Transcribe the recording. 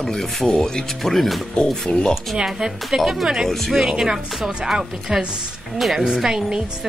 Family of four, it's putting an awful lot. Yeah, the government are really going to have to sort it out because, you know, Spain needs the